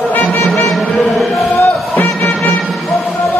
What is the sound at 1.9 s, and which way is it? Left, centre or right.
Music, left.